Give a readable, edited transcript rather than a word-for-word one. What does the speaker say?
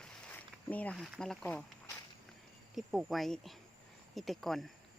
นี่แหละค่ะมะละกอ ที่ปลูกไว้ ที่แต่ก่อน